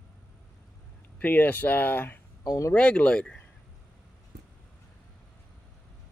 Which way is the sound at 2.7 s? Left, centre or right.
Centre.